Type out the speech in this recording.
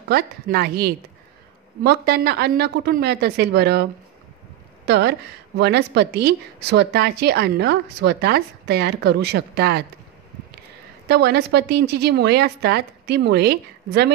शकत नाहीत. मग त्यांना अन्न कुठून मिळत असेल बरं? तर वनस्पती स्वतःचे अन्न स्वतःच तयार करू शकतात. तर वनस्पतींची जी मुळे असतात ती मुळे जमिनीत.